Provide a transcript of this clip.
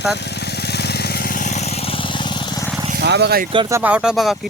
हा बघा, इकडचा पावटा बघा.